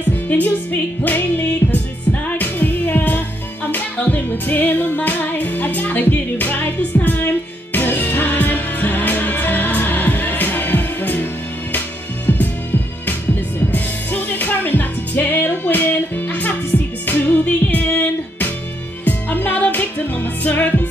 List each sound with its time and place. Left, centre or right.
0.3 s music: left
12.3 s music: left
13.7 s music: left
19.0 s music: left